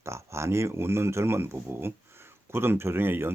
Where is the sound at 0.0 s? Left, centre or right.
Right.